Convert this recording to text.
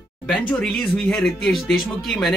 Banjo release हुई है रितेश देशमुख की। मैंने